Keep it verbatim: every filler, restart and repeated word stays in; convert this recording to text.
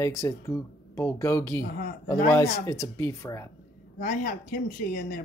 Makes it bulgogi. Uh-huh. Otherwise, have, it's a beef wrap. And I have kimchi in there.